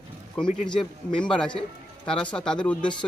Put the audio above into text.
কমিটির যে মেম্বার আছে তারা তাদের উদ্দেশ্য।